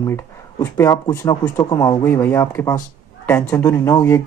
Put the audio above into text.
उस पर आप कुछ ना कुछ तो कमाओगे ही भाई, आपके पास टेंशन तो नहीं ना होगी।